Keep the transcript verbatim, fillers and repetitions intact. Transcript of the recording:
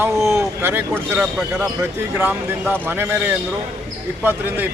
ನಾವು ಕರೆ ಕೊಡ್ತಿರೋ ಪ್ರಕಾರ ಪ್ರತಿ ಗ್ರಾಮದಿಂದ ಮನೆ ಮೇಲೆ ಅಂದರು ಇಪ್ಪತ್ತರಿಂದ.